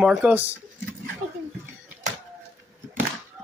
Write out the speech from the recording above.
Marcos.